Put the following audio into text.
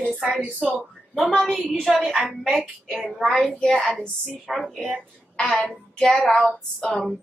Inside it. So normally, usually I make a line here and a incision here and get out.